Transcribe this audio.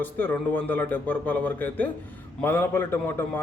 వస్తే 270 రూపాయల వరకు అయితే మదనపల్లి టమోటా.